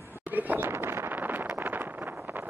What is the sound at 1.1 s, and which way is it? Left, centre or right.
Vehicle, right.